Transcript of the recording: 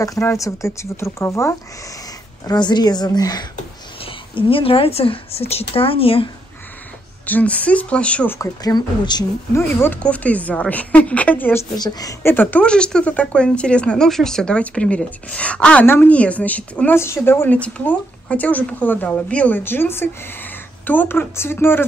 Так нравятся вот эти вот рукава разрезанные. И мне нравится сочетание джинсы с плащевкой. Прям очень. Ну и вот кофта из Зары, конечно же. Это тоже что-то такое интересное. Ну, в общем, все, давайте примерять. А, на мне, значит, у нас еще довольно тепло, хотя уже похолодало. Белые джинсы, топ цветной.